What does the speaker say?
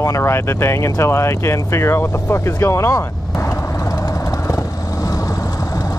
Want to ride the thing until I can figure out what the fuck is going on.